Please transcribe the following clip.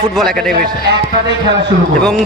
Football একাডেমির। এবং